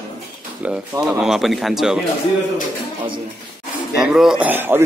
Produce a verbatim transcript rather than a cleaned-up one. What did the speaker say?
ल, अब म पनि खान्छु अब। हजुर। हाम्रो।